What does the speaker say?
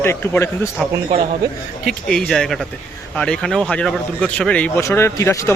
একটু পরে কিন্তু স্থাপন করা হবে ঠিক এই জায়গাটাতে। আর এখানেও হাজারাবাদ দুর্গোৎসবের এই বছরের 83তম।